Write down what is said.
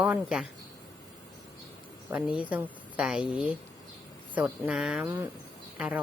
อนจ้ะ วันนี้สงสัย สดน้ำอร่อย